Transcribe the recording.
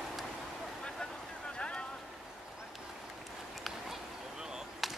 On verra.